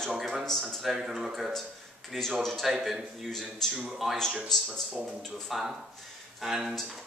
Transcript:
John Gibbons, and today we're going to look at kinesiology taping using two eye strips that's formed into a fan. And